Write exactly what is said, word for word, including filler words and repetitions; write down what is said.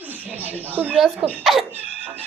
Bu biraz komik.